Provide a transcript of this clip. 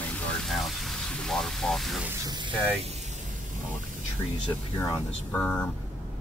Main guardhouse. You can see the waterfall here looks okay. I'm gonna look at the trees up here on this berm.